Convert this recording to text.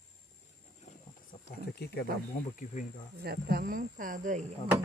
Essa parte aqui que é da bomba que vem da... Já tá montado aí.